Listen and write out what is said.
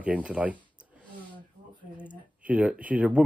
Again today. Oh, I'm not feeling it. She's a woman.